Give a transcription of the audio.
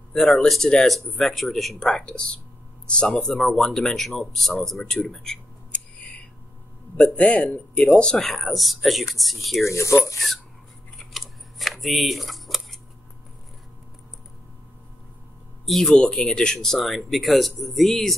that are listed as vector addition practice. Some of them are one-dimensional, some of them are two-dimensional. But then it also has, as you can see here in your books, the evil-looking addition sign, because these